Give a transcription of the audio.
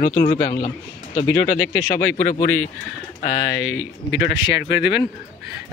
নতুন রূপে আনলাম। তো ভিডিওটা দেখতে সবাই পুরোপুরি ভিডিওটা শেয়ার করে দেবেন।